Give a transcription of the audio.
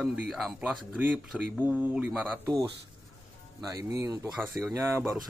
Di amplas grip 1500. Nah, ini untuk hasilnya baru.